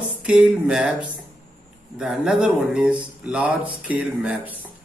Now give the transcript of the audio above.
Scale maps, the another one is large scale maps.